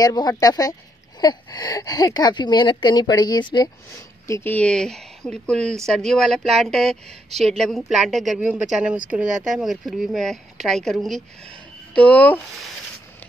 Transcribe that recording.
बहुत टफ है, काफ़ी मेहनत करनी पड़ेगी इसमें, क्योंकि ये बिल्कुल सर्दियों वाला प्लांट है, shade loving plant है, गर्मियों में बचाना मुश्किल हो जाता है, मगर फिर भी मैं ट्राई करूँगी। तो।